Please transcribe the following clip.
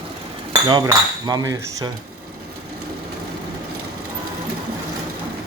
Dobra, mamy jeszcze.